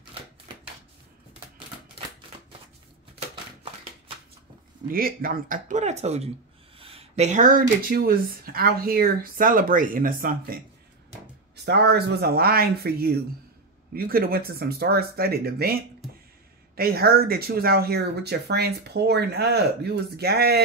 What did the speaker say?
Yeah, I thought I told you. They heard that you was out here celebrating or something. Stars was aligned for you. You could have went to some star-studded event. They heard that you was out here with your friends pouring up. You was,